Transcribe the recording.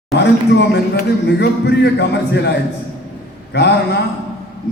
மருத்துவம் என்பது மிகப்பெரிய கமர்ஷியல் ஆயிடுச்சு. காரணம்,